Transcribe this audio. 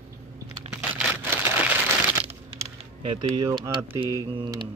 Ito yung ating